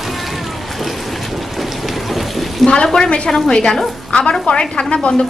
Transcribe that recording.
ভালো করে মেশানো হয়ে গেল। আবারও কড়াইয়ের ঢাকনা বন্ধ।